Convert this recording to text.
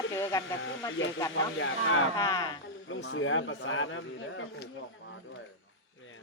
เจอกันก็คือมาเจอกันเนาะ อยาก ค่ะ ลุงเสือภาษานะ